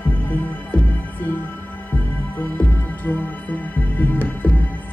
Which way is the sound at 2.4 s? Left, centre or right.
Left.